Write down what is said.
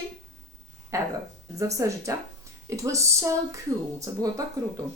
Ever. За все життя. It was so cool. Це було так круто.